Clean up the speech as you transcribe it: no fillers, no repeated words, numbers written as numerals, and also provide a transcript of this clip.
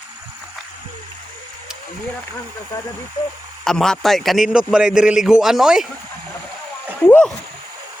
Ang hirap ng kalsada dito. Amatay kanindot ba diri liguan oy. Woo!